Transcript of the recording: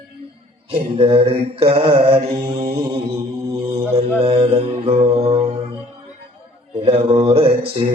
எந்தருக்காரி நல்லதங்கோ நிலவோரச்சு.